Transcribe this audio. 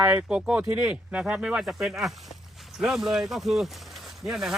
โกโก้ที่นี่นะครับ ไม่ว่าจะเป็นอ่ะ เริ่มเลยก็คือ เนี่ยนะฮะ